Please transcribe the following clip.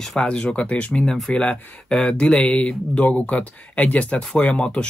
Fázisokat és mindenféle delay dolgokat egyeztet folyamatosan.